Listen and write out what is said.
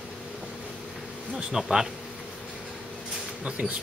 No, it's not bad. Nothing.